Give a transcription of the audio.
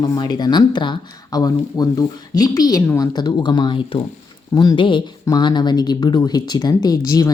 ಮಾಡಿದ ನಂತರ ಅವನು ಒಂದು ಲಿಪಿ ಎನ್ನುವಂಥದ್ದು ಉಗಮ ಆಯಿತು. ಮುಂದೆ ಮಾನವನಿಗೆ ಬಿಡುವು ಹೆಚ್ಚಿದಂತೆ ಜೀವನ.